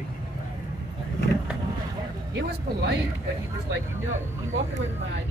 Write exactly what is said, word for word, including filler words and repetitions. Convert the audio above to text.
He was polite, but he was like, no. He walked away with my I D.